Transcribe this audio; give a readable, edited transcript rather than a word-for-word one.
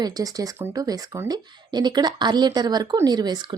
Adjust చేసుకుంటూ వేసుకోండి. నేను ఇక్కడ అర లీటర్ వరకు నీరు వేసుకున్నాను.